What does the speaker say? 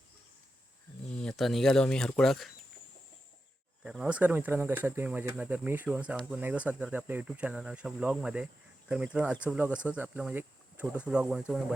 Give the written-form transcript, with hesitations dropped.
आणि आता निघालो आम्ही हरकुळाक. तर नमस्कार मित्रांनो, कशा तुम्ही? मजेत ना? तर मी शिवम सावंत पुन्हा एकदा स्वागत करते आपल्या यूट्यूब चॅनल अशा ब्लॉगमध्ये. तर मित्रांनो, आजचं ब्लॉग असंच आपलं म्हणजे छोटंसं ब्लॉग बनवतो म्हणून.